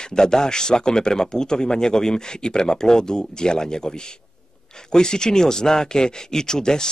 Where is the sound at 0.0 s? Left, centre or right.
Left.